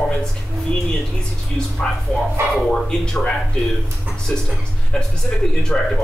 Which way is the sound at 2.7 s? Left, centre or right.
Centre.